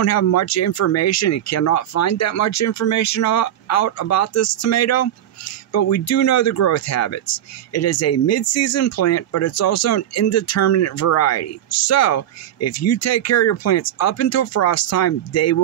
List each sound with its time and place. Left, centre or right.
0.0 s speech: left